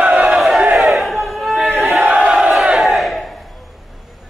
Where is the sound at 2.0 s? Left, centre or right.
Centre.